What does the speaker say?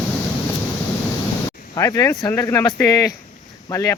Hi friends, అందరికీ నమస్తే. మళ్ళీ.